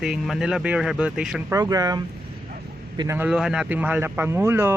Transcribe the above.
Manila Bay Rehabilitation Program. Pinanguluhan nating mahal na Pangulo.